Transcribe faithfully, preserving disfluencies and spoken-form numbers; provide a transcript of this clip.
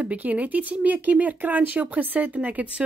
'n bietjie net ietsie meer meer crunchy opgesit en ek het so.